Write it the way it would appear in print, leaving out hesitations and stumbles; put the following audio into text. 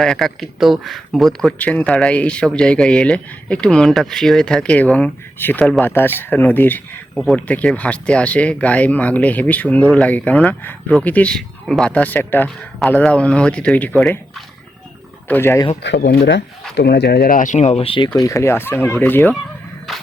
একাকিত্ব বোধ করছেন তারা এইসব জায়গায় এলে একটু মনটা ফ্রি হয়ে থাকে এবং শীতল বাতাস নদীর উপর থেকে ভাসতে আসে, গায়ে মাখলে হেভি সুন্দরও লাগে, কেননা প্রকৃতির বাতাস একটা আলাদা অনুভূতি তৈরি করে। তো যাই হোক বন্ধুরা, তোমরা যারা যারা আসেনি অবশ্যই কৈখালী আশ্রমে ঘুরে যেও।